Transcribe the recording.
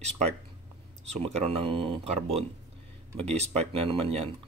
Spark. So magkaroon ng carbon. Magi-spark na naman yan.